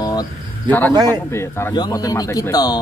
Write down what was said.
Ya, Cara nyopotmu piye? Cara nyopotnya Yo ngene iki mate klik. To.